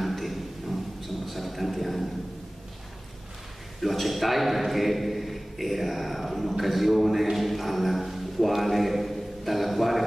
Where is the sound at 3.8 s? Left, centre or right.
Centre.